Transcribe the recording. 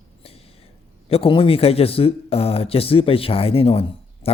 แล้วคงไม่มีใครจะซื้อไปฉายแน่นอน